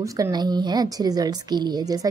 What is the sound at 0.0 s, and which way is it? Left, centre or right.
A woman's voice, centre.